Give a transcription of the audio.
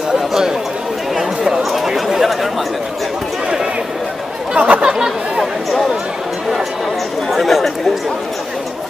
그러면.